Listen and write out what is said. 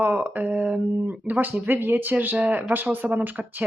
no właśnie, wy wiecie, że wasza osoba na przykład